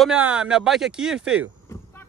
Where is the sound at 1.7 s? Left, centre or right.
Centre.